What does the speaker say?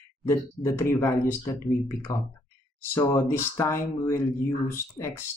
the three values that we pick up. So this time we will use x.